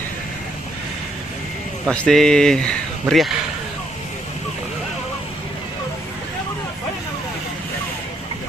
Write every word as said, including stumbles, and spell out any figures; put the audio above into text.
Pasti meriah.